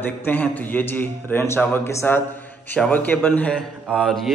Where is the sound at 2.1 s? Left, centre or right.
Left; by 4.1 s centre.